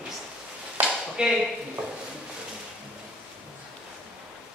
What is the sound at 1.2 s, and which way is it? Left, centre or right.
Speech, centre.